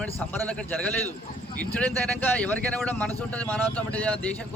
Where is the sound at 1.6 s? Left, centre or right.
Centre.